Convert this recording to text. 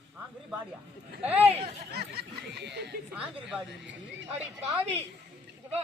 Angry பாடியா? ஏய். Angry பாடி. அடி பாவி. இங்க வா.